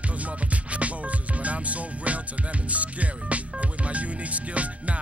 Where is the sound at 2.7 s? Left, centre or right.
Right.